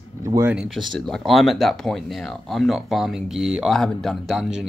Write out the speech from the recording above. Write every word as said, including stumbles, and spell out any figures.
Weren't interested. Like, I'm at that point now. I'm not farming gear. I haven't done a dungeon.